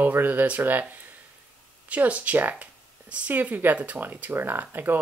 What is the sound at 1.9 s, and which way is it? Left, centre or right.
Speech, right.